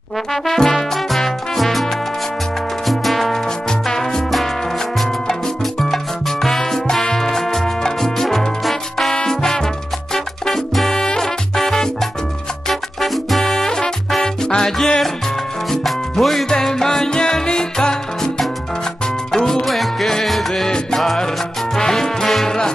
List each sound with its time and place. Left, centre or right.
0.3 s trombone: centre
0.7 s music: centre
5.3 s salsa music: centre
6.4 s music: centre
16.4 s music: centre
19.3 s music: centre
19.6 s music: centre